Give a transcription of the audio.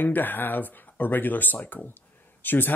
To have a regular cycle. She was